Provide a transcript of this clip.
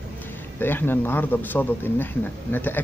فإحنا النهارده بصدد ان إحنا نتأكد.